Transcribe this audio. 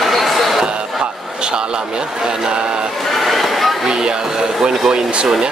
Park Shah Alam, yeah, and we are going to go in soon, yeah.